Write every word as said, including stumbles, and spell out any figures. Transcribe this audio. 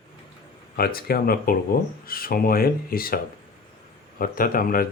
আজকে আমরা পড়ব সময়ের হিসাব, অর্থাৎ আমরা।